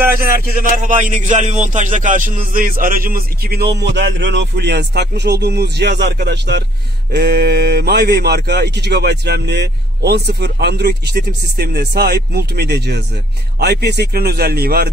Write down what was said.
Garajdan herkese merhaba. Yine güzel bir montajla karşınızdayız. Aracımız 2010 model Renault Fluence. Takmış olduğumuz cihaz arkadaşlar MyWay marka 2 GB RAM'li 10.0 Android işletim sistemine sahip multimedya cihazı. IPS ekran özelliği var.